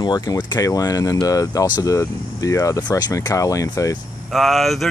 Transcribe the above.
Working with Caitlin and then also the freshmen Kylie and Faith. They're